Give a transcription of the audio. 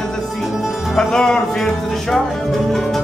Assim, adoro ver-te de joia.